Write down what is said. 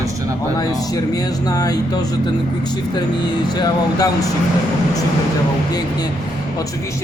Jeszcze na pewno. Ona jest siermierzna i to, że ten quick shifter mi nie działał, downshifter, bo quick shifter działał pięknie. Oczywiście.